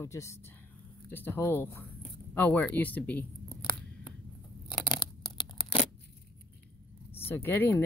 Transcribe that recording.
Just a hole. Oh, where it used to be. So getting